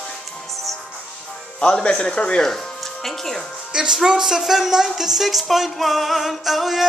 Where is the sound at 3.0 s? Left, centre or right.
Centre.